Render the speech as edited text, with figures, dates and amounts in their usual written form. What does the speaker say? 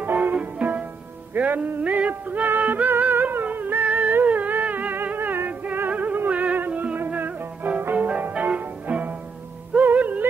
جنة غرامنا جمالها. كل.